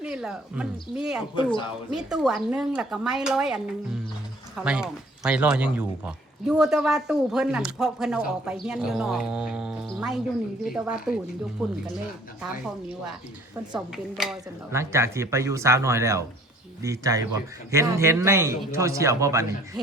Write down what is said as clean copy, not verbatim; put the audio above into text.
นี่แหละมันมีอันตู้มีตู้อันหนึงแล้วก็ไม้ร้อยอันหนึง อืม เขา ไม่ ลอง ไม่ล่อยังอยู่พอ อยู่แต่ว่าตู้เพิ่นนั่นเพราะเพิ่นเอาออกไปเฮียนอยู่นอก อ๋อ ไม่อยู่นี่อยู่แต่ว่าตู้นี่อยู่พุ่นก็เลยถามพ่อหมิวว่าเพิ่นส่งเป็นบ่ซั่นดอก หลังจากที่ไปอยู่สาวน้อยแล้ว ดีใจบ่เห็นในโซเชียลบ่บัดนี้